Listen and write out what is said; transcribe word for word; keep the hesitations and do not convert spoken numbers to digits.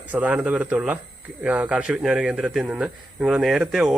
സദാനന്ദപുരത്തുള്ള കാർഷിക വിജ്ഞാന കേന്ദ്രത്തിൽ നിന്ന് നിങ്ങൾ നേരത്തെ.